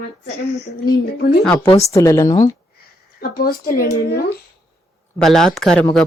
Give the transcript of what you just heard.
మత్సరముతో నిండుకుని అపోస్తులను అపోస్తులను బలాత్కారముగా.